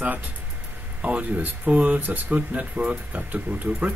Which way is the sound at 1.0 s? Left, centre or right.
Right.